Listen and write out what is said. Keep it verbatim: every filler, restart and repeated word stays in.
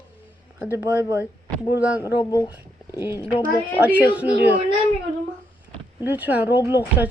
Hadi bay bay. Buradan Roblox e, Roblox Ben yedi yıldır açılsın diyor. Oynamıyorum. Lütfen Roblox.